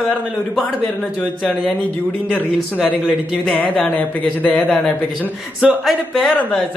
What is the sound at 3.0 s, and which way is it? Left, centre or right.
A man's voice, centre.